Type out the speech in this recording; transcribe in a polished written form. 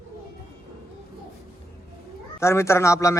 तर मित्रांनो, आपला.